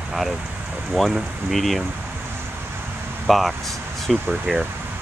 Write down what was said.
Out of one medium box super here.